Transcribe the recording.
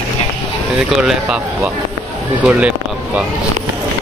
Ini kule papa. Kule papa.